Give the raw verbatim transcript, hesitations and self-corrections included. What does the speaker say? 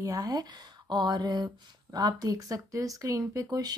लिया है और आप देख सकते हो स्क्रीन पे क्वेश्चन।